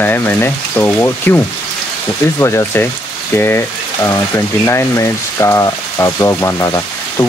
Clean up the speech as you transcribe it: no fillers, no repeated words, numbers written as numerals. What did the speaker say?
है मैंने, तो वो क्यों? वो इस वजह से कि 29 मिनट्स का व्लॉग बन रहा था। तो।